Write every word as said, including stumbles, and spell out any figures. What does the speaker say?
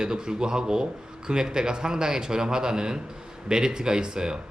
불구하고 금액대가 상당히 저렴하다는 메리트가 있어요.